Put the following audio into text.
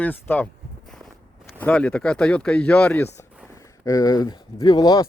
300. Далі така Toyota Yaris. Дві власники.